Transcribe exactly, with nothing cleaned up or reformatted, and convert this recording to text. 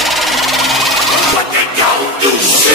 But they don't do shit.